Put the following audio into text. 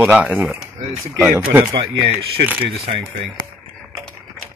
That, isn't it? It's a gear puller, but yeah, it should do the same thing.